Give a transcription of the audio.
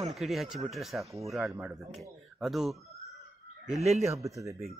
ಒಂದು ಕಿಡಿ ಹಚ್ಚಿಬಿಟ್ರೆ ಸಾಕು ಊರಾಳು ಮಾಡೋದಕ್ಕೆ. ಅದು ಎಲ್ಲೆಲ್ಲಿ ಹಬ್ಬುತ್ತದೆ ಬೆಂಕಿ.